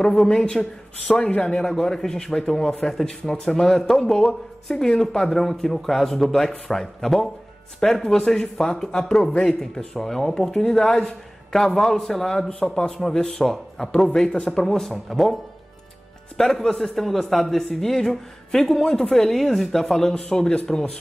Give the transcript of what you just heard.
Provavelmente só em janeiro agora que a gente vai ter uma oferta de final de semana tão boa, seguindo o padrão aqui no caso do Black Friday, tá bom? Espero que vocês de fato aproveitem, pessoal. É uma oportunidade, cavalo selado só passa uma vez só. Aproveita essa promoção, tá bom? Espero que vocês tenham gostado desse vídeo. Fico muito feliz de estar falando sobre as promoções.